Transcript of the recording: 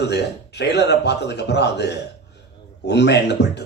ட்ரெய்லரை பார்த்ததுக்கப்புறம் அது உண்மை எண்ணப்பட்டது.